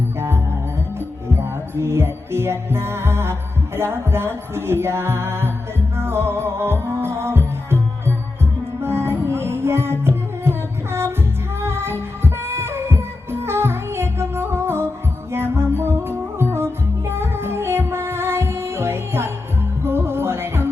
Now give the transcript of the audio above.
จ๋า อย่าเกลียดเกลียดหน้า รักรักที่อยากจะน้อง ไม่อยากเชื่อคำชายแม้ รักได้ก็โง่ อย่ามาโม้ ได้ไหม สวยจัด พูด อะไรเนี่ย